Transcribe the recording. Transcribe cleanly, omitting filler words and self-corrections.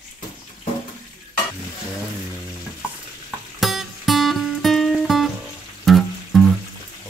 Johnny.